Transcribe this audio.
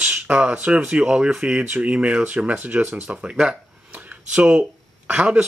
Serves you all your feeds, your emails, your messages, and stuff like that. So how this